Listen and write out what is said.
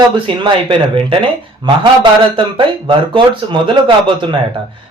బాబు cinema అయిపోయిన వెంటనే మహాభారతంపై workouts మొదలు కాబోతున్నాయట.